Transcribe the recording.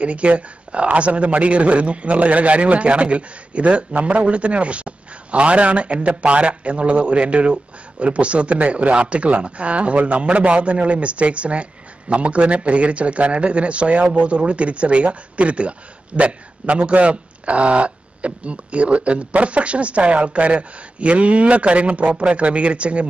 എനിക്ക് ആ സമയത്ത് മടി കയറി വരുന്നു എന്നുള്ള ചില കാര്യങ്ങളൊക്കെ ആണെങ്കിൽ ഇത് നമ്മുടെ ഉള്ളിൽ തന്നെയാണ് പ്രശ്നം. ആരാണ് എന്റെ പാര എന്നുള്ളത് എൻ്റെ ഒരു പുസ്തകത്തിന്റെ ഒരു ആർട്ടിക്കിളാണ്. അപ്പോൾ നമ്മുടെ ഭാഗത്ത് തന്നെയുള്ള മിസ്റ്റേക്സിനെ നമുക്ക് തന്നെ പരിഹരിച്ചെടുക്കാനായിട്ട് ഇതിനെ സ്വയാവബോധത്തോടുകൂടി തിരിച്ചറിയുക, തിരുത്തുക. Then നമുക്ക് പെർഫെക്ഷനിസ്റ്റ് ആയ ആൾക്കാർ എല്ലാ കാര്യങ്ങളും പ്രോപ്പറായി ക്രമീകരിച്ചെങ്കിൽ.